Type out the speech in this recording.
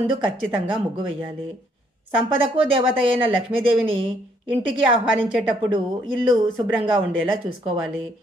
ముందు ఖచ్చితంగా ముగ్గు వేయాలి. సంపదకు దేవత అయిన లక్ష్మీదేవిని ఇంటికి ఆహ్వానించేటప్పుడు ఇల్లు శుభ్రంగా ఉండేలా చూసుకోవాలి.